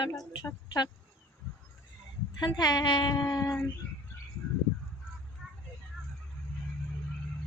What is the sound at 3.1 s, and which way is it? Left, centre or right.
Child singing, left.